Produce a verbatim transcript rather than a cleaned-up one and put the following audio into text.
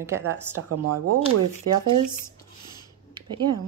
Get that stuck on my wall with the others. But yeah.